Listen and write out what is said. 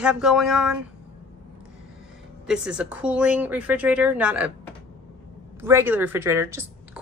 Have going on. This is a cooling refrigerator, not a regular refrigerator, just